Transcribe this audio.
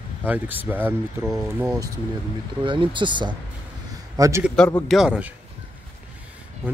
هاي ديك 7 متر ونص، 8 متر، يعني متسعه. هتجيك ضرب الكراج.